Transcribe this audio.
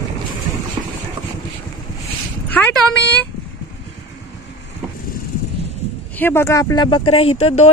हाय Tommy. हे बघा आपल्या बकऱ्या इथं दोन.